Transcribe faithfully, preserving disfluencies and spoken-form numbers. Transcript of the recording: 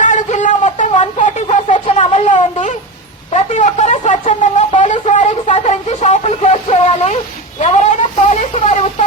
పల్నాడు జిల్లా మొత్తం one forty four section అమల్లో ఉంది. ప్రతి ఒక్కరూ స్వచ్ఛందంగా పోలీసు వారికి సహకరించి షాపులు క్లోజ్ చేయాలి. ఎవరైనా పోలీసు వారి.